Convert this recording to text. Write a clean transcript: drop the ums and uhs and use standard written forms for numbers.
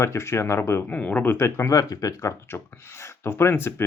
Що я наробив, ну, робив 5 конвертів, 5 карточок. То, в принципі,